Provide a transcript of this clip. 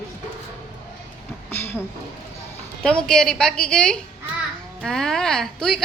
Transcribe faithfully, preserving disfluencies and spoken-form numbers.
તમુ કેરી પાકી ગઈ? હા, તુંય.